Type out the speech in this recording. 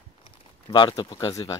Warto pokazywać.